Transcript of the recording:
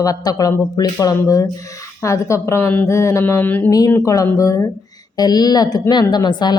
வத்த குழம்பு, புளிக்குழம்பு, அதுக்கப்புறம் வந்து நம்ம மீன் குழம்பு எல்லாத்துக்குமே அந்த மசாலா.